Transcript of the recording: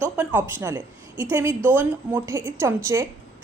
पण ऑप्शनल आहे. इथे मी 2 मोठे चमचे.